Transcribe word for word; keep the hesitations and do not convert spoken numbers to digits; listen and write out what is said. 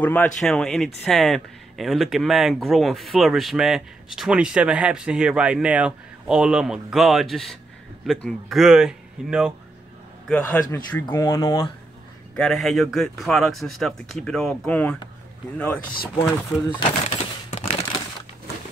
To my channel at any time and look at mine grow and flourish, man. It's twenty-seven haps in here right now. All of them are gorgeous, looking good, you know. Good husbandry going on. Gotta have your good products and stuff to keep it all going. You know, sponge for this.